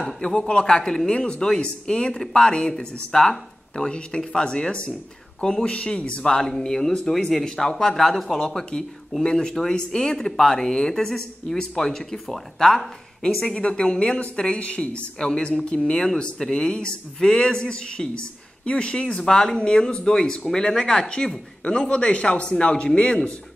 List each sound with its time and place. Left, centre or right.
0.4 s a woman's voice: centre
6.2 s a woman's voice: centre